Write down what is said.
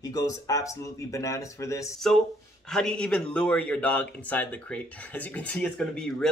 He goes absolutely bananas for this. So how do you even lure your dog inside the crate? As you can see, it's going to be